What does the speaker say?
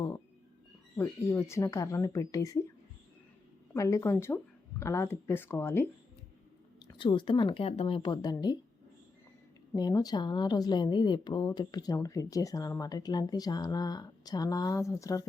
ఈ వచ్చిన కర్రని పెట్టేసి మళ్ళీ కొంచెం అలా తిప్పేసుకోవాలి. చూస్తే మనకే అర్థమైపోద్దండి. నేను చాలా రోజులైంది ఇది ఎప్పుడో తెప్పించినప్పుడు ఫిట్ చేశాను అనమాట. ఇట్లాంటిది చాలా చాలా సంవత్సరాల.